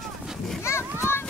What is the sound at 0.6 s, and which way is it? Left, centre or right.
Speech, left.